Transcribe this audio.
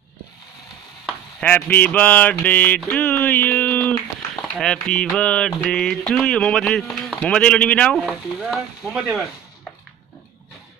Happy birthday to you, happy birthday to you. মোমবাতি, মোমবাতিগুলো নিবি নাও। মোমবাতি এবার।